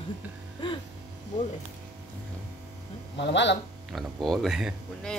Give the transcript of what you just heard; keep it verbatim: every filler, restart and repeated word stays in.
Boleh. Malam-malam. Mana boleh. Boleh.